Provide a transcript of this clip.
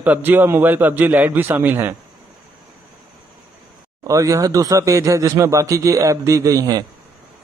PUBG और mobile PUBG light भी शामिल हैं। और यह दूसरा पेज है जिसमें बाकी की ऐप दी गई हैं।